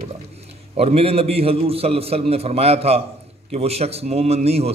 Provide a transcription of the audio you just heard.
और मेरे नबी हजूर सल्लल्लाहु अलैहि वसल्लम ने फरमाया था कि वो शख्स मोमिन नहीं हो।